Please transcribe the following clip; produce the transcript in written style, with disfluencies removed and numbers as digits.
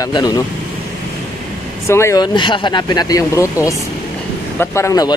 Ganun, no? So ngayon, hahanapin natin yung Brutus. Ba't parang nawala?